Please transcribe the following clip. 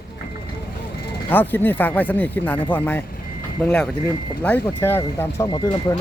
เอาคลิปนี้ฝากไว้สักนิดคลิปหน้าในพรไหม เบิ่งแล้วก็จะลืมกดไลค์กดแชร์กดติดตามช่องหมอตุ้ยลำเพลิน